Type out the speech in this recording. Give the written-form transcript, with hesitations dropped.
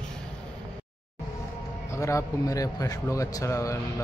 अगर आपको मेरा फर्स्ट ब्लॉग अच्छा लगा।